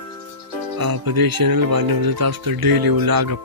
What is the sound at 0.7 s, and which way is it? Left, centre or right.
Speech, right.